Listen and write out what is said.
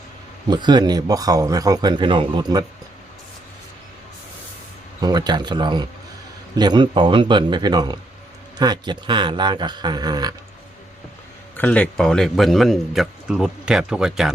เมื่อคืนนี่บ่เข้าแม่ของเพิ่นพี่น้องหลุดหมด ของอาจารย์ฉลอง เลขมันเป่ามันเบิ่นไหมพี่น้อง 575 ล่างกับ55 คันเลขเป่าเลขเบิ่นมันอยากหลุดแทบทุกอาจารย์